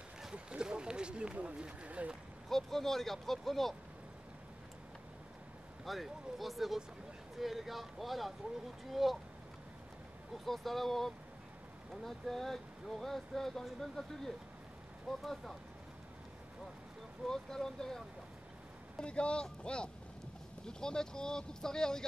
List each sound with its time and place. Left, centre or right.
0.3 s speech: centre
2.5 s speech: centre
5.9 s speech: centre
10.3 s speech: centre
17.3 s speech: centre
18.9 s speech: left